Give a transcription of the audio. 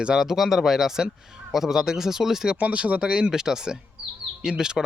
যারা দোকানদার বাইরে আছেন অথবা যাদের কাছে 40 থেকে 50 হাজার টাকা ইনভেস্ট আছে, ইনভেস্ট করা।